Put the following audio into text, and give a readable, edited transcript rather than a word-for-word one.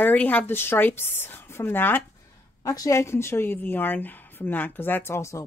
I already have the stripes from that. Actually, I can show you the yarn from that because that's also